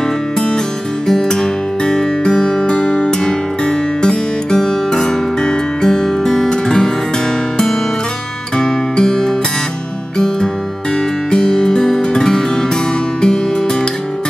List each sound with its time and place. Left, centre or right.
1.0 s music: centre
8.5 s music: left